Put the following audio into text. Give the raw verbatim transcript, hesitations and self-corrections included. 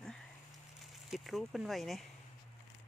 ปิดรูเพิ่นไว้เนี่ย